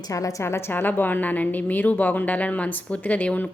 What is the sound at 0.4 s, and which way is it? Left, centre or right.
A woman's voice, left.